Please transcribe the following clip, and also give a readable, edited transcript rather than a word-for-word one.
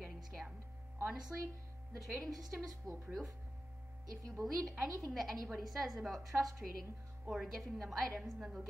Getting scammed. Honestly, the trading system is foolproof. If you believe anything that anybody says about trust trading or gifting them items and then they'll